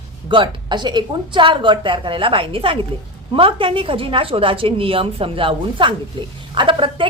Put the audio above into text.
गट, असे एकूण चार गट तयार करायला बाईंनी सांगितले. मग त्यांनी खजिना शोधाचे नियम समजावून सांगितले. आता प्रत्येक